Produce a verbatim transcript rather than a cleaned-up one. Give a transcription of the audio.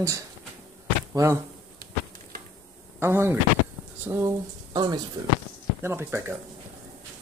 Well, I'm hungry, so I'm gonna make some food. Then I'll pick back up.